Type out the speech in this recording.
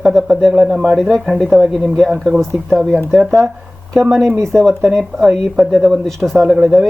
ಪದ್ಯಗಳನ್ನು ಮಾಡಿದರೆ ಖಂಡಿತವಾಗಿ ನಿಮಗೆ ಅಂಕಗಳು ಸಿಗ್ತವೆ ಅಂತ ಹೇಳ್ತಾ, ಕೆಮ್ಮನೆ ಮೀಸೆ ಒತ್ತನೆ ಈ ಪದ್ಯದ ಒಂದಿಷ್ಟು ಸಾಲುಗಳಿದ್ದಾವೆ.